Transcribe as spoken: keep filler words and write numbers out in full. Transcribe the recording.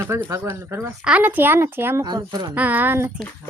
ભગવાન ભરવા. આ નથી, આ નથી, આ મૂકો. હા, આ નથી.